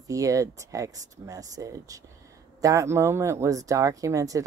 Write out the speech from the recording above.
via text message. That moment was documented